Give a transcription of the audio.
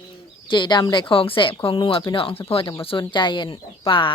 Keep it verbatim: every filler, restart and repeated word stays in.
เจดำได้ของแสบของนัวพี่น้องเฉพาะจังบ่สนใจอันป่า